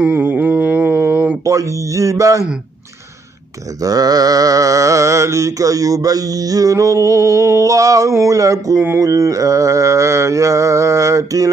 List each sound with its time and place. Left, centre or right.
0.0 s a sound: right
1.4 s speech: right
3.8 s mantra: right